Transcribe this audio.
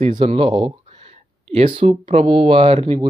సీజన్లో యేసు ప్రభు వారిని.